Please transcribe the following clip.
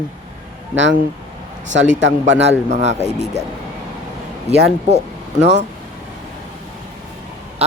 Ng salitang banal, mga kaibigan. Yan po, no?